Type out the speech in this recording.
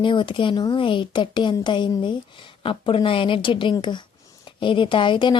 ఉతికాను. 8:30 అంత అయింది. అప్పుడు నా ఎనర్జీ డ్రింక్ ఇది తాగితే.